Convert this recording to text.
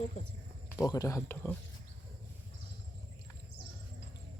পকেটে হাত ঢোকাও।